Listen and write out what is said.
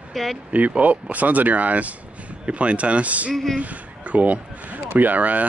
Good. Oh, sun's in your eyes. You playing tennis? Mm-hmm. Cool. We got Raya.